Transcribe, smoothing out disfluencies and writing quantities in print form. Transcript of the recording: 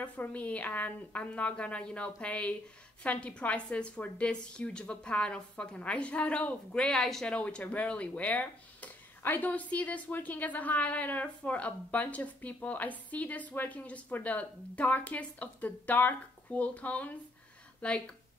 For me, and I'm not gonna, you know, pay Fenty prices for this huge of a pan of fucking eyeshadow, of gray eyeshadow, which I rarely wear. I don't see this working as a highlighter for a bunch of people. I see this working just for the darkest of the dark cool tones, like